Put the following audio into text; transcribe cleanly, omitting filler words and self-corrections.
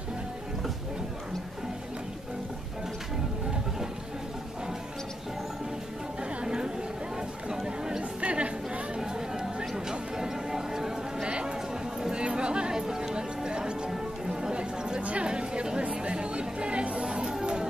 Ne? To je.